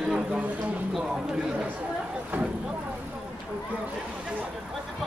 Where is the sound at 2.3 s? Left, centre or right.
Right.